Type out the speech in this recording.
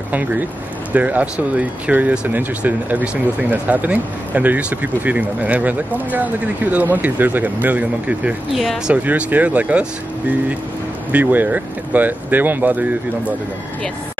Hungry. They're absolutely curious and interested in every single thing that's happening, and they're used to people feeding them. And everyone's like, oh my god, look at the cute little monkeys. There's like a million monkeys here. Yeah. So if you're scared like us, beware, but they won't bother you if you don't bother them. Yes.